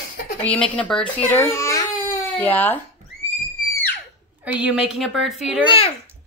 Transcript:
Are you making a bird feeder? Yeah. Yeah? Are you making a bird feeder? No.